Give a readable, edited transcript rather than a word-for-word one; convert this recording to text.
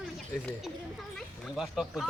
এই যে। বাস্তব।